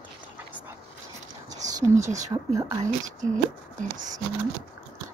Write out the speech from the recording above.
Okay, I understand. Just let me just rub your eyes, okay, with the serum.